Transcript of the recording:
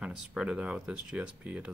Kind of spread it out with this GSP. It